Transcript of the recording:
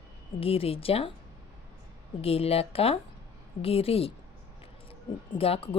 Girija, గిలక, Giri. గాకు.